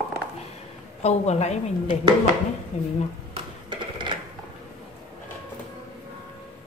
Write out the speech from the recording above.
Âu vừa nãy mình để nước luộc đấy để mình lọc.